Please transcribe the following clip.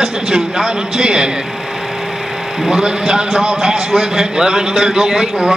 To 9 and 10. You want to make a time trial pass, go ahead and head to 9 and 10 real quick. We'll run.